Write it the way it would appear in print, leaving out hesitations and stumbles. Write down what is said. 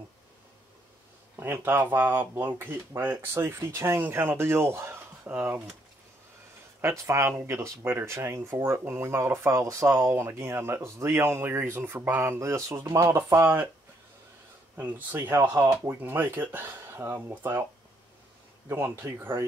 Anti-vibe, low kickback, safety chain kind of deal. That's fine, we'll get us a better chain for it when we modify the saw. And again, that was the only reason for buying this, was to modify it and see how hot we can make it without going too crazy.